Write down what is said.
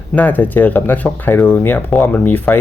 น่าจะเจอกับนักชกไทยเร็วๆนี้เพราะว่ามันมีไฟ